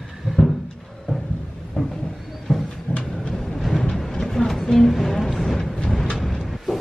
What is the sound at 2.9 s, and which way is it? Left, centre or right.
Thunder, left.